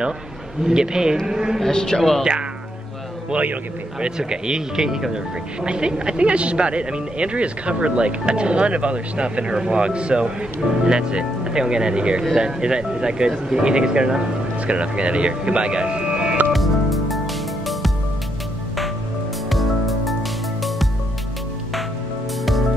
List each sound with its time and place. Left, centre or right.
0.6 s speech: centre
1.6 s a man's voice: centre
4.0 s speech: centre
16.5 s music: centre
19.5 s music: centre
22.4 s music: centre